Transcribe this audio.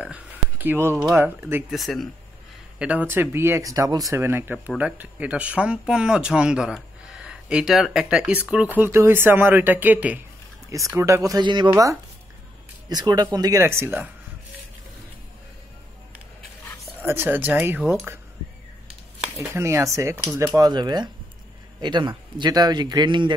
কি বলবো আর, দেখতেছেন এটা হচ্ছে BX77 একটা প্রোডাক্ট। এটা সম্পূর্ণ ঝং ধরা। এটার একটা স্ক্রু খুলতে হয়েছে আমার, ওইটা কেটে। স্ক্রুটা কোথায় জানি বাবা, স্ক্রুটা কোন দিকে রাখছিলা? আচ্ছা যাই হোক, এখানেই আছে, খুঁজলে পাওয়া যাবে। এটা না, যেটা ওই যে গ্রেন্ডিং।